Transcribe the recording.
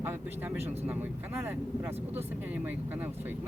Aby być na bieżąco na moim kanale oraz udostępnianie mojego kanału w swoich